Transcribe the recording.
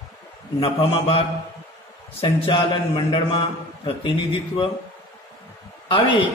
નફામાં ભાગ, સંચાલન મંડળમાં પ્રતિનિધિત્વ, આવી.